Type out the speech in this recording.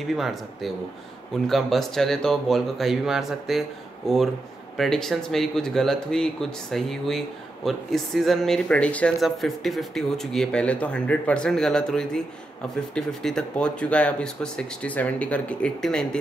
भी मार सकते हैं वो, उनका बस चले तो बॉल को कहीं भी मार सकते हैं। और प्रेडिक्शंस मेरी कुछ गलत हुई, कुछ सही हुई। और इस सीज़न मेरी प्रेडिक्शंस अब 50-50 हो चुकी है। पहले तो 100% गलत हुई थी, अब 50-50 तक पहुंच चुका है। अब इसको 60-70 करके 80-90।